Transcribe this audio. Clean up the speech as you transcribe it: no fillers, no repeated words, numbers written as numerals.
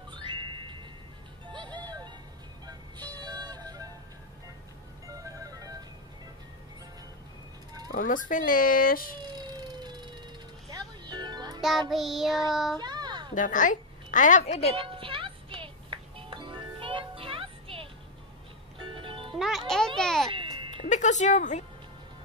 Almost finished. W. I have edit. Fantastic. Fantastic. Not edit. Because you're.